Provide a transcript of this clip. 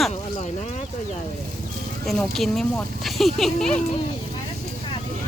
อร่อยนะตัวใหญ่ แต่หนูกินไม่หมด